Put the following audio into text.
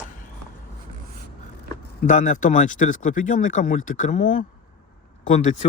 Дане авто має 4 склопідйомника, мультикермо, кондиціонер.